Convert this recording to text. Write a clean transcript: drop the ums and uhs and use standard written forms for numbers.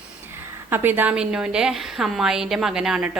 അപ്പോൾ ഇതാ മിന്നുവിന്റെ അമ്മായിന്റെ മകനാണ് കേട്ടോ.